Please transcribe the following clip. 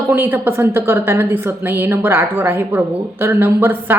कोणी इथं पसंत करताना दिसत नाहीये. नंबर 8वर आहे प्रभू, तर नंबर 7.